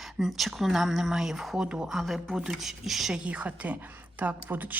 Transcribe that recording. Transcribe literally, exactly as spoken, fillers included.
Чаклунам немає входу, але будуть іще їхати. Так, будуть.